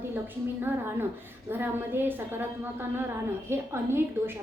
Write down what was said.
लक्ष्मी न राहणं, घरामध्ये सकारात्मकता न राहणं, हे अनेक दोष.